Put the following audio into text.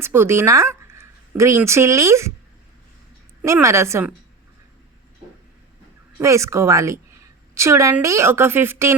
పుదీనా, green chilli, నిమ్మరసం వేసుకోవాలి. చూడండి, ఒక 15.